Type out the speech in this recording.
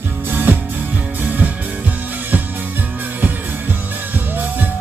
(no speech)